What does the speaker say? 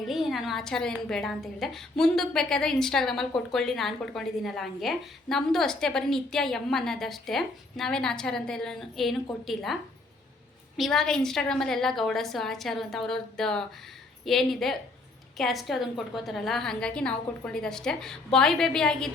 ಹೇಳಿ ನಾನು ಆಚಾರ ಏನು ಬೇಡ ಅಂತ ಹೇಳಿದೆ. ಮುಂದಕ್ಕೆ ಬೇಕಾದರೆ ಇನ್ಸ್ಟಾಗ್ರಾಮಲ್ಲಿ ಕೊಟ್ಕೊಳ್ಳಿ, ನಾನು ಕೊಟ್ಕೊಂಡಿದ್ದೀನಲ್ಲ ಹಂಗೆ. ನಮ್ಮದು ಅಷ್ಟೇ, ಬರೀ ನಿತ್ಯ ಎಮ್ ಅನ್ನೋದಷ್ಟೇ, ನಾವೇನು ಆಚಾರ ಅಂತ ಎಲ್ಲ ಏನೂ ಕೊಟ್ಟಿಲ್ಲ. ಇವಾಗ ಇನ್ಸ್ಟಾಗ್ರಾಮಲ್ಲೆಲ್ಲ ಗೌಡಸು ಆಚಾರು ಅಂತ ಅವ್ರವ್ರದ್ದು ಏನಿದೆ ಕ್ಯಾಸ್ಟು ಅದನ್ನು ಕೊಟ್ಕೋತಾರಲ್ಲ, ಹಾಗಾಗಿ ನಾವು ಕೊಟ್ಕೊಂಡಿದ್ದಷ್ಟೇ. ಬಾಯ್ ಬೇಬಿ ಆಗಿದ್ದು.